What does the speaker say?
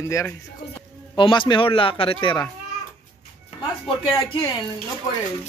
O más mejor la carretera. Más porque aquí no puede.